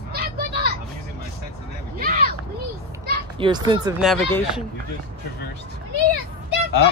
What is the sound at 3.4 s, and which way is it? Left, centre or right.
Speech, centre.